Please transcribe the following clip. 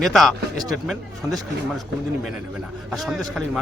নেতা স্টেটমেন্ট সন্দেশখালীর মানুষ কোনোদিনই মেনে নেবে না। আর সন্দেশখালীর।